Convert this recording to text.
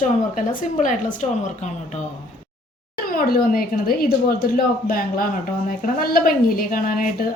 Stone വർക്കല്ല, simple ആയിട്ടുള്ള stone വർക്കാണ് കേട്ടോ. മോഡൽ വന്നേക്കണത് ഇതുപോലത്തെ ഒരു ലോക്ക് ബാങ്കിളാണ് കേട്ടോ വന്നേക്കണത്. നല്ല ഭംഗിയില്ലേ കാണാനായിട്ട്.